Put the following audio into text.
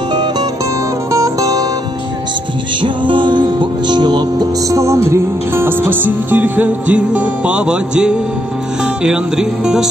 С причала рыбачил апостол Андрей, а Спаситель ходил по воде. И Андрей.